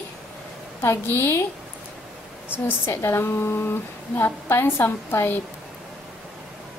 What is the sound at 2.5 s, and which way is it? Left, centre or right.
Speech, left.